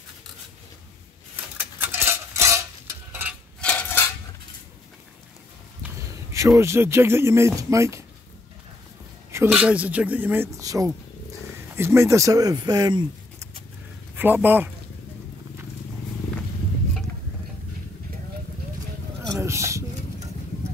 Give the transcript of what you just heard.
Show us the jig that you made, Mike. Show the guys the jig that you made. So he's made this out of flat bar, and it's